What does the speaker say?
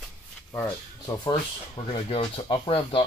All right, so first we're gonna go to uprev.